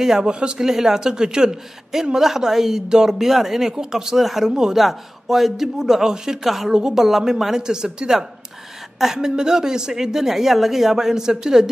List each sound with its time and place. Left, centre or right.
0.0 s speech: centre
4.7 s speech: centre